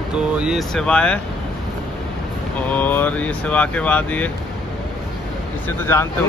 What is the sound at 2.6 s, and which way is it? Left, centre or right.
Speech, centre.